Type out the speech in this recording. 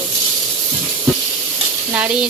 নাড়িয়ে।